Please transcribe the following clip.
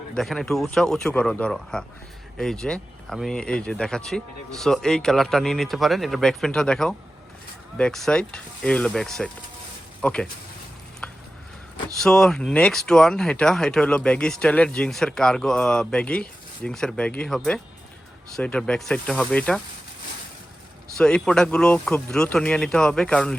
দেখেন, একটু উঁচু উঁচু করো, ধরো। হ্যাঁ, এই যে আমি এই যে দেখাচ্ছি। সো এই কালারটা নিয়ে নিতে পারেন। এটা ব্যাক প্রিন্টটা দেখাও, ব্যাক সাইড, এই হলো back side. Okay, so next one, এটা হলো ব্যাগি স্টাইলের জিন্সের কার্গো ব্যাগি, জিন্সের ব্যাগই হবে। সো এটার ব্যাক সাইডটা হবে এটা। সো এই প্রোডাক্টগুলো খুব দ্রুত নিয়ে নিতে হবে, কারণ